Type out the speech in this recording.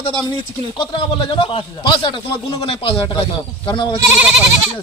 দাদা আমি নিয়েছি কিনে কত টাকা বললে জানো? 5000 টাকা। তোমার গুণ গুণে 5000 টাকা দিব, কারণ আমার কাছে কোনো টাকা নেই, ঠিক আছে?